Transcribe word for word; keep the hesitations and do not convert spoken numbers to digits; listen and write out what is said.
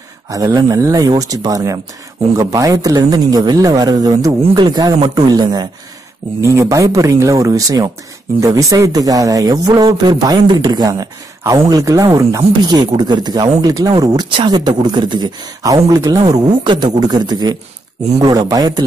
அதெல்லாம் நல்லா யோசிச்சு பாருங்க. உங்க பயத்துல இருந்து நீங்க வெளில வர்றது வந்து உங்களுக்காக மட்டும் இல்லைங்க. நீங்க பயப்படுறீங்களா ஒரு விஷயம், இந்த விஷயத்துக்காக எவ்வளவு பேர் பயந்துகிட்டு இருக்காங்க. அவங்களுக்கெல்லாம் ஒரு நம்பிக்கையை கொடுக்கறதுக்கு, அவங்களுக்கெல்லாம் ஒரு உற்சாகத்தை கொடுக்கறதுக்கு, அவங்களுக்கெல்லாம் ஒரு ஊக்கத்தை கொடுக்கறதுக்கு உங்களோட பயத்துல.